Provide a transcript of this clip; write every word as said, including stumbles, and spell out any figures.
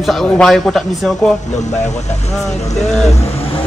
Ou pa gen kontak misye ankò? Non, m pa gen kontak misye non.